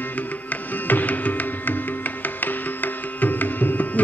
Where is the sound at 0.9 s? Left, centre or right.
Left.